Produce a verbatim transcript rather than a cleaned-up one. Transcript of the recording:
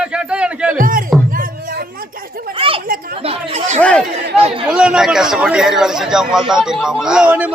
கேட்டா எனக்கு கேளு. பாரு, நான் அம்மா கஷ்டப்பட்டு உள்ள காப்பாத்து. என்ன கஷ்டப்பட்டு ஏறி வேலை செஞ்சு அவங்க வளர்த்தாங்க தெரியுமா அவங்கள?